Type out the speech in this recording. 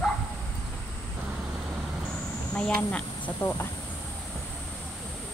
Mayana sa toa.